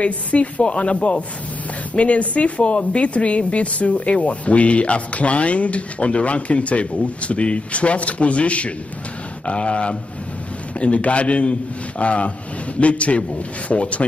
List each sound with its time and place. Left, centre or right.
0.0 s a woman's voice: left